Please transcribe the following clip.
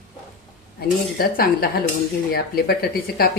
आणि एकदा चांगलं हलवून घेऊया. आपले बटाट्याचे काप.